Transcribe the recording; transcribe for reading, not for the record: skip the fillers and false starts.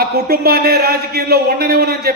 కుటుంబాన్నే రాజకీయంలో ఉండనివ్వనని చెప్పి.